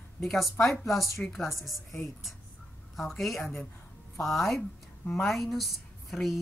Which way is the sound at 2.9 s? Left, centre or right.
Centre.